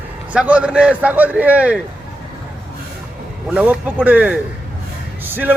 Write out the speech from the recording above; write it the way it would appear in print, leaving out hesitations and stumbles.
சகோதரனே, சகோதரியே, உன்னை ஒப்பு கொடு. சிலுவை.